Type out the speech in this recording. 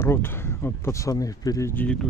Народ, вот пацаны впереди идут.